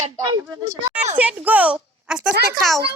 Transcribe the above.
Set go, আস্তে আস্তে খাও।